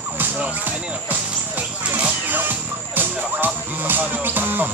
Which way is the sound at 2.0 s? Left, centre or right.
Right.